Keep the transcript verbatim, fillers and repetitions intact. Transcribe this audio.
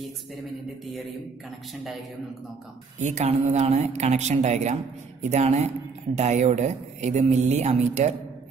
ഈ എക്സ്പെരിമെൻറ്റിന്റെ തിയറിയും കണക്ഷൻ ഡയഗ്രാമും നമുക്ക് നോക്കാം. ഈ കാണുന്നതാണ് കണക്ഷൻ ഡയഗ്രാം. ഇതാണ് ഡയോഡ്, ഇത് മില്ലി അമീറ്റർ.